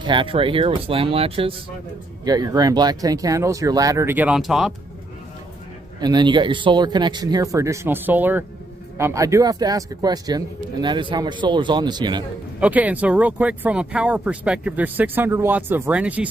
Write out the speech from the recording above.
Hatch right here with slam latches. You got your Grand Black tank handles, your ladder to get on top. And then you got your solar connection here for additional solar. I do have to ask a question, and that is how much solar is on this unit. Okay, and so real quick, from a power perspective, there's 600 watts of Renogy